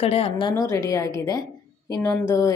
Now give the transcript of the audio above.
ಕಡೆ ಅನ್ನನೂ ರೆಡಿಯಾಗಿದೆ. ಇನ್ನೊಂದು.